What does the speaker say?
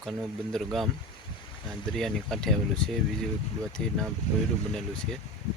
કનુ બંદર ગામ દરિયાની કાંઠે આવેલું છે. વીજળી પડવાથી ના કોયડું બનેલું છે.